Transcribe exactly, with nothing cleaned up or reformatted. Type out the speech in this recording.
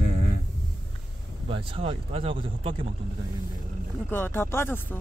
네. 막 차가 빠져갖고 저 헛바퀴 막 돈다잖아 이런데 이런데. 그러니까 다 빠졌어.